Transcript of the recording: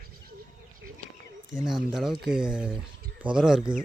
ஏன்னா அந்த அளவுக்கு புதராக இருக்குது.